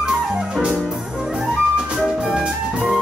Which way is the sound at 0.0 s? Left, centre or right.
Centre.